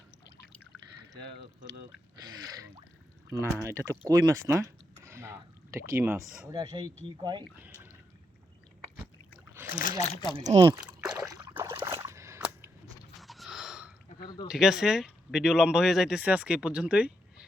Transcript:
না, এটা তো কই মাছ না? না। এটা কি মাছ? ওটা সেই কি কয়, আছে তো আপনি। ঠিক আছে, ভিডিও লম্বা হয়ে যাইতেছে, আজকে এই পর্যন্তই।